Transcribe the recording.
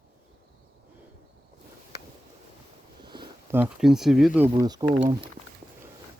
Так, в кінці відео обов'язково вам.